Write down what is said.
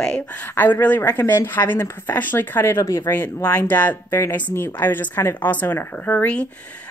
I would really recommend having them professionally cut it. It'll be very lined up, very nice and neat. I was just kind of also in a hurry.